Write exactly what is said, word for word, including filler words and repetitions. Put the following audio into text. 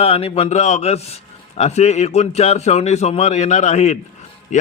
आणि पंधरा ऑगस्ट असे एकूण चार श्रावणी सोमवार येणार आहेत.